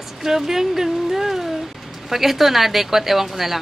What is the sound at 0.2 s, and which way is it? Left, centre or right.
Speech, centre.